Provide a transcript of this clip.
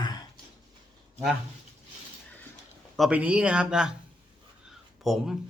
นะ ต่อไปนี้นะครับนะ ผม